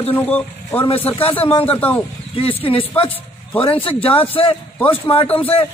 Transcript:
को, और मैं सरकार से मांग करता हूं कि इसकी निष्पक्ष फोरेंसिक जांच से, पोस्टमार्टम से।